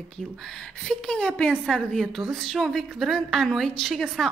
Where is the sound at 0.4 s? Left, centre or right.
Centre.